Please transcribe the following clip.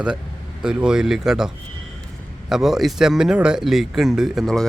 ഒരു oil leak കേട്ടോ. അപ്പോൾ ഈ സ്റ്റെമ്മിന്റെ അവിടെ ലീക്ക് ഉണ്ട് എന്നുള്ള.